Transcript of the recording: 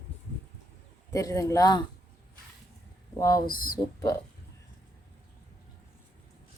தெரியுதுங்களா? Wow, super.